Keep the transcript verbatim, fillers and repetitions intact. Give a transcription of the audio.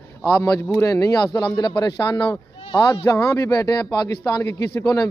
आप मजबूर हैं, नहीं आ सकते, अल्हम्दुलिल्लाह परेशान ना हो। आप जहाँ भी बैठे हैं पाकिस्तान के किसी कोने।